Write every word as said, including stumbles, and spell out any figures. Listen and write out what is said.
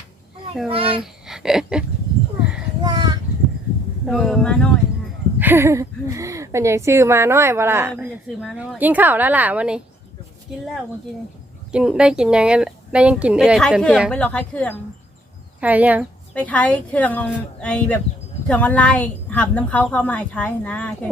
โดย โดยมาหน่อยนะ มันอยากชื่อมาน้อยบ่ล่ะ เพิ่นอยากซื้อมาหน่อย กินข้าวแล้วล่ะวันนี้ กินแล้วเมื่อกี้นี่ กินได้กินยังได้ยังกิน ไป เอื้อย ขายเครื่อง ตอนเที่ยง ไปหลอกขายเครื่อง ใครยัง ไปขายเครื่องไอแบบเครื่องออนไลน์หับน้ำเขาเข้ามาให้ขายนะเครื่อง